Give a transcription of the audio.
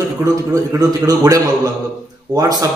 इकडं तिकडं इकडं तिकडं उड्या मारू लागलं. वाट साप.